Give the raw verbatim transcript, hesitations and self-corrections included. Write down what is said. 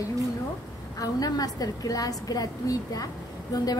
Y uno a una masterclass gratuita donde